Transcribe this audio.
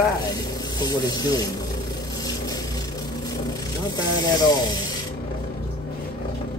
Bad for what it's doing. Not bad at all.